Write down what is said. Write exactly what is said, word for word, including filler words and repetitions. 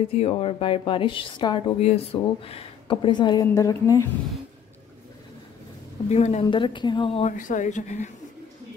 थी और बाहर बारिश स्टार्ट हो गई है, सो कपड़े सारे अंदर रखने अभी मैंने अंदर रखे हैं और सारे जो हैं।